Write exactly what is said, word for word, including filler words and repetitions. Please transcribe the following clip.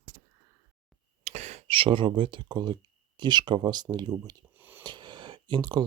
Що робити, коли кішка вас не любить? Інколи.